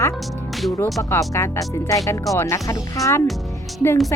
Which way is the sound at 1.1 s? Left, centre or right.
Left.